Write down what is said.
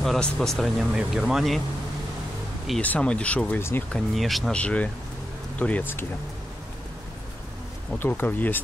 Распространены в Германии. И самые дешевые из них, конечно же, турецкие. У турков есть